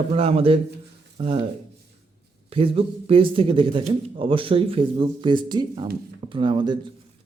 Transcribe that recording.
আপনারা আমাদের Facebook page থেকে দেখে থাকেন, অবশ্যই ফেসবুক পেজটি আপনারা আমাদের।